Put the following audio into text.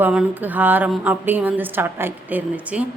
பவனுக்கு ஹாரம் அப்படின்னு வந்து ஸ்டார்ட் ஆகிக்கிட்டே இருந்துச்சு.